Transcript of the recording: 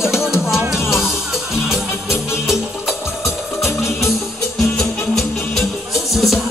คนเผาถ่าน